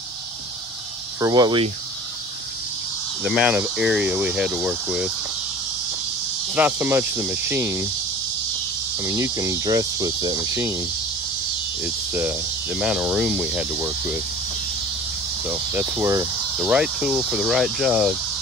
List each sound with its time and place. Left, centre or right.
1.2 s speech: centre
3.3 s speech: centre
6.5 s speech: centre
9.0 s speech: centre
12.1 s speech: centre
15.4 s speech: centre